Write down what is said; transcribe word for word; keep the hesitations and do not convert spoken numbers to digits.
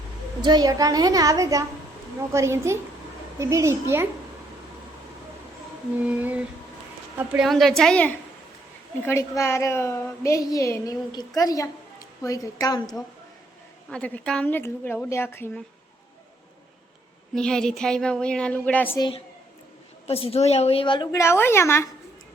જોઈએ અટાણે હે ને આવે ગા નોકરીએથી, એ બીડી પીએ ને આપણે અંદર જઈએ ને ઘડીક વાર અ, બેસીએ ને એવું કંઈક કરીએ. હોય કંઈ કામ તો આ તો કંઈ કામ નથી, લુગડા ઉડે આખાઈમાં. નિહારી થાય હોય એના લુગડા છે, પછી ધોયા હોય એવા લુગડા હોય આમાં.